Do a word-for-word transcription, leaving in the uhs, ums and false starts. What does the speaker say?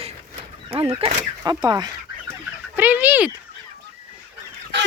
А ну-ка, опа. Привіт!